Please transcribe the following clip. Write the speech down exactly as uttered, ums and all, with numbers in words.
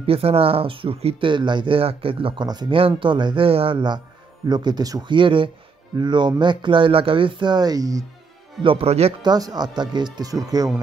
Empiezan a surgirte las ideas, que los conocimientos, las ideas, la, lo que te sugiere, lo mezclas en la cabeza y lo proyectas hasta que te surge una.